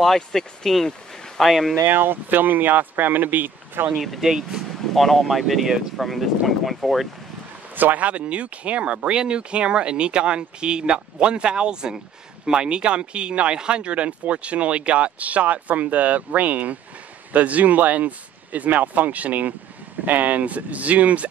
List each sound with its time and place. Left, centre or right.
0.0 s speech: centre
1.8 s speech: right
3.9 s speech: centre
4.9 s speech: centre
7.7 s speech: right